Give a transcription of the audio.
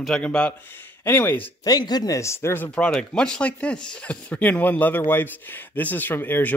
I'm talking about? Anyways, thank goodness there's a product much like this. 3-in-1 leather wipes. This is from Airjo.